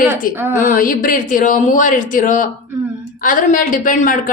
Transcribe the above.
ಇಬ್ರು ಇರ್ತೀರೋ ಮೂವರು ಇರ್ತೀರೋ ಅದ್ರ ಮೇಲೆ ಡಿಪೆಂಡ್ ಮಾಡ್ಕೊಂಡು.